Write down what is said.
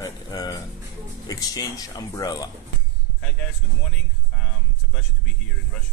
Exchange umbrella. Hi guys, good morning. It's a pleasure to be here in Russia.